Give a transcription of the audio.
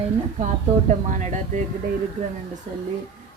என்ன காத்தோட்டமான இடத்துக்கிட்ட இருக்கிறேன்னு சொல்லி.